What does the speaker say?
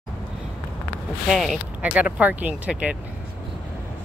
Okay, I got a parking ticket.